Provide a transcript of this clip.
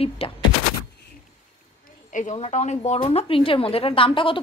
স্লিপটা, এই যে ওড়নাটা অনেক বড় না প্রিন্টের মধ্যে। এটার দামটা কত?